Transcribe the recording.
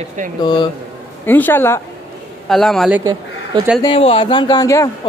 तो इंशाल्लाह अल्लाह मालिक है। तो चलते हैं, वो आज़ान कहाँ गया?